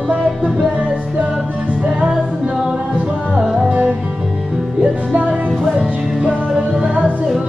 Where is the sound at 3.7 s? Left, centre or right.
Right.